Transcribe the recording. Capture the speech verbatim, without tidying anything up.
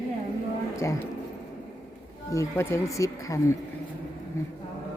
จ้ะ อีกพอถึงสิบคัน